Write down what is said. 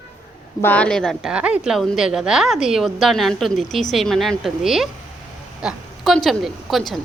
బాగాలేదంట, ఇట్లా ఉందే కదా అది వద్దని అంటుంది, తీసేయమని అంటుంది. కొంచెం తిను, కొంచెం.